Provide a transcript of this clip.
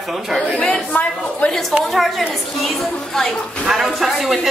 Phone charger. With his phone charger and his keys and like. I don't trust you with